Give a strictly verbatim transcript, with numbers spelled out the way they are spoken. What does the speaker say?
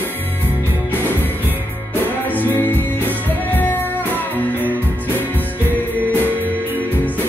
As we stare off into space.